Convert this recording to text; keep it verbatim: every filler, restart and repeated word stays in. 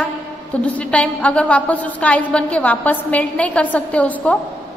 तो दूसरी टाइम अगर वापस उसका आइस बन के वापस मेल्ट नहीं कर सकते उसको।